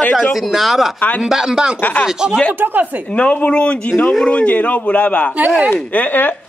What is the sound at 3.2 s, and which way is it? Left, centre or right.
A man's voice, left.